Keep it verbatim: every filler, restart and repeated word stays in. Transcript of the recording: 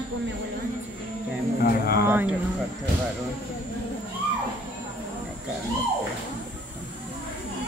Con mi abuelo Ángel. Ay, no. Cuatro varones. Me quedaron los tres.